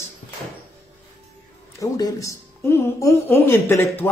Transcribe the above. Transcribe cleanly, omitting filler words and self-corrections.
I un delis. Un intelektual.